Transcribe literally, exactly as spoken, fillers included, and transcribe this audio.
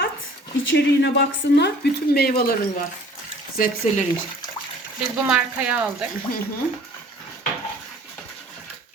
At, İçeriğine baksınlar. Bütün meyvelerin var. Zepselerin. Biz bu markayı aldık. Hı hı.